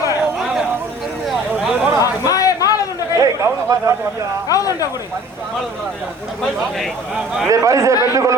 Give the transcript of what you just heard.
இந்த பரிசை பெற்றுக்.